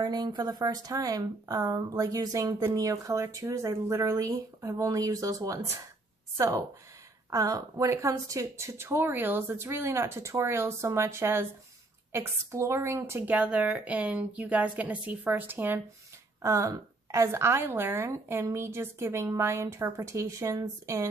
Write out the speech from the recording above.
Learning for the first time, like using the Neocolor 2s, I literally have only used those once. So when it comes to tutorials, it's really not tutorials so much as exploring together and you guys getting to see firsthand as I learn, and me just giving my interpretations.